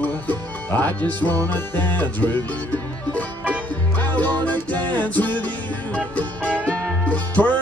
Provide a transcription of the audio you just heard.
I just wanna dance with you. I wanna dance with you. Twirl.